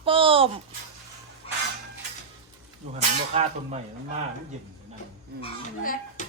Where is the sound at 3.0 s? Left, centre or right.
Right.